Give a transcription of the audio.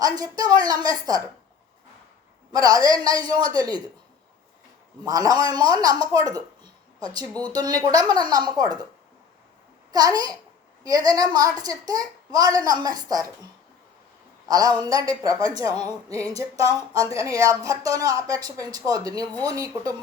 అని చెప్తే వాళ్ళు నమ్మేస్తారు. మరి అదే నైజమో తెలియదు. మనమేమో నమ్మకూడదు, పచ్చి బూతుల్ని కూడా మనం నమ్మకూడదు. కానీ ఏదైనా మాట చెప్తే వాళ్ళు నమ్మేస్తారు. అలా ఉందండి ప్రపంచం. ఏం చెప్తాం? అందుకని ఎవరితోనూ ఆపేక్ష పెంచుకోవద్దు. నువ్వు నీ కుటుంబం.